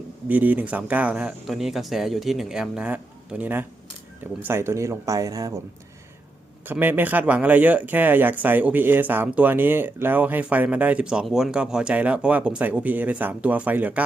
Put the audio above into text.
BD 139นะฮะ ตัวนี้กระแสอยู่ที่ 1 แอมป์นะฮะ ตัวนี้นะ เดี๋ยวผมใส่ตัวนี้ลงไปนะฮะผม ไม่คาดหวังอะไรเยอะ แค่อยากใส่ OPA 3 ตัวนี้ แล้วให้ไฟมันได้ 12 โวลต์ก็พอใจแล้ว เพราะว่าผมใส่ OPA ไป 3 ตัวไฟเหลือ